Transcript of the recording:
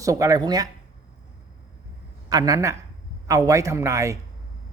ศุกร์อะไรพวกเนี้ย อันนั้นน่ะเอาไว้ทำนาย